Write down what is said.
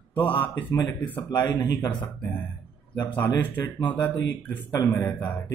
तो आप इसमें इलेक्ट्रिक सप्लाई नहीं कर सकते हैं। जब सॉलिड स्टेट में होता है तो ये क्रिस्टल में रहता है।